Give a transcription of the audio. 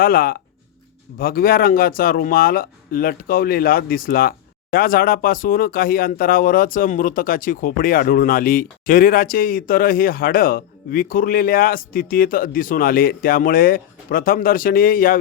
भगव्या रंगाचा रुमाल लटकवलेला दिसला. त्या झाडापासून काही अंतरावरच मृतकाची खोपडी आढळून आली. शरीराचे इतरही हाडं विखुरलेल्या स्थितीत दिसून आले. त्यामुळे प्रथमदर्शनी या.